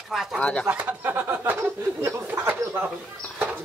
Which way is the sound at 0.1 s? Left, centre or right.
Centre.